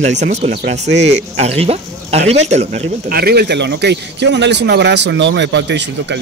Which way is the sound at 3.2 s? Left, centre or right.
Right.